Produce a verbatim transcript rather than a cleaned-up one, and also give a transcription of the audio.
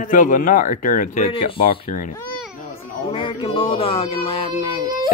Feel the knot right there and its head's got boxer in it. No, it's an American Bulldog and Lab mix.